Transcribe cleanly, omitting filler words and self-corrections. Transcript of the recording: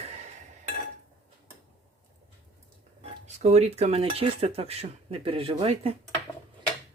Сковорідка в мене чиста, так що не переживайте.